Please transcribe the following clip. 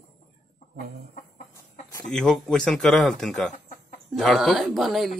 इहो वैसन कर हलथिन का झाड़ फूक? नहीं, बनैलिए।